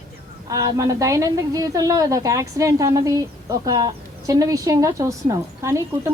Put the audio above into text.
మన దైనందిక జీవితంలో ఒక యాక్సిడెంట్ అన్నది ఒక చిన్న విషయంగా చూస్తున్నాం, కానీ కుటుంబ.